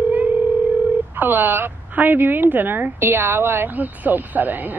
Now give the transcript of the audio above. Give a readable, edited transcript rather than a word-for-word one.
Hello. Hi, have you eaten dinner? Yeah, why? Oh, it's so upsetting.